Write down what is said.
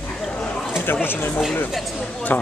Ain't that what's your name over there?